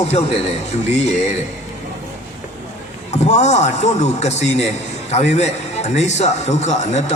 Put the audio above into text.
ပျောက်တယ်လေလူလေးရဲ့တဲ့။အဖွားကတွန့်တူကစီနေဒါပေမဲ့အနိစ္စဒုက္ခအနတ္တ။